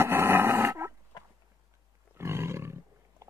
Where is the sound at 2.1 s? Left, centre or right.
Right.